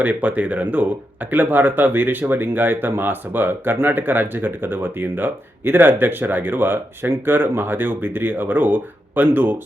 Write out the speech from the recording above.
25ರಂದು ಅಖಿಲ ಭಾರತ ವೀರಶೈವ ಲಿಂಗಾಯತ ಮಹಾಸಭಾ ಕರ್ನಾಟಕ ರಾಜ್ಯ ಘಟಕದ ವತಿಯಿಂದ ಇದರ ಅಧ್ಯಕ್ಷರಾಗಿರುವ ಶಂಕರ್ ಮಹಾದೇವ್ ಬಿದ್ರಿ ಅವರು ಒಂದು.